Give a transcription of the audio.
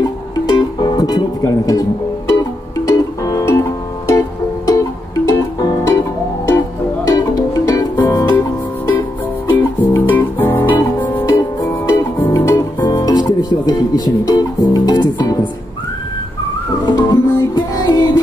これトロピカルな感じの。知ってる人はぜひ一緒に口ずさんでください。 My baby.